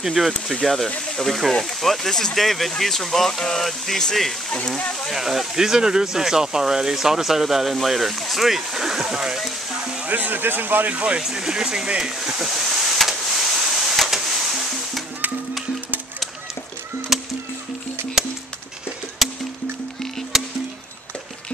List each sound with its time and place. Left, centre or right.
0.0 s speech: centre
0.5 s speech: centre
4.5 s speech: centre
5.1 s speech: centre
10.0 s speech: right
11.0 s speech: right
11.2 s a sound: centre
17.1 s music: centre
19.2 s music: centre